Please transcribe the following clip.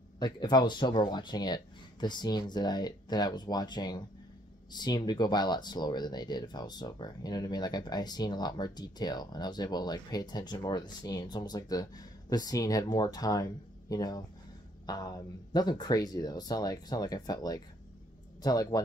Like, if I was sober watching it, the scenes that I was watching seemed to go by a lot slower than they did if I was sober. You know what I mean? Like, I seen a lot more detail, and I was able to, like, pay attention more to the scenes. Almost like the scene had more time, you know? Nothing crazy, though. It's not like I felt like, it's not like one